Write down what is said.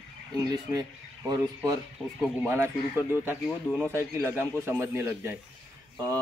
English में, और उस पर उसको घुमाना शुरू कर दो ताकि वो दोनों साइड की लगाम को समझने लग जाए।